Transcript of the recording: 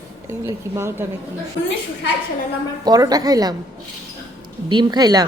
এগুলো কি মালটা নাকি? 1960 সালে আমরা পরোটা খাইলাম, ডিম খাইলাম।